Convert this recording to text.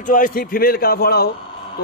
Choice थी female काफ वाला हो। तो।